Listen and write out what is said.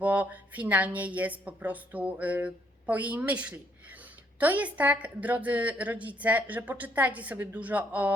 Bo finalnie jest po prostu po jej myśli. To jest tak, drodzy rodzice, że poczytajcie sobie dużo o